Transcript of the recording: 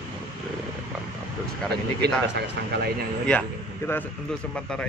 Oke, mantap. Sekarang ini kita ada tersangka lainnya ya, kita untuk sementara.